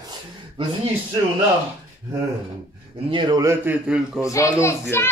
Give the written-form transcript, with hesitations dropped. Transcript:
Zniszczył nam nie rolety, tylko żaluzje.